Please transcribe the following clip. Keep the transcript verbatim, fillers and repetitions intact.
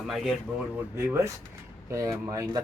My dear Bollywood viewers, இந்த.